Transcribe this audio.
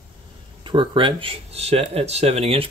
Torque wrench set at 70 inch.